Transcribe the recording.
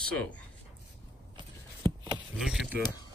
So, look at the